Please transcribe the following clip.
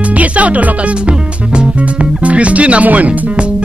Ndyĩsa ũtoloka sukulu. Christina Mweni.